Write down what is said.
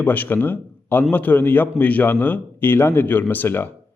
Başkanı anma töreni yapmayacağını ilan ediyor mesela.